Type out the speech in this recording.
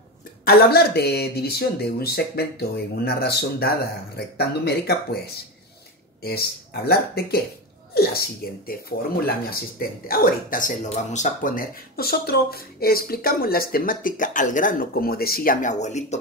Al hablar de división de un segmento en una razón dada recta numérica, pues es hablar de qué? La siguiente fórmula, mi asistente. Ahorita se lo vamos a poner. Nosotros explicamos las temáticas al grano, como decía mi abuelito.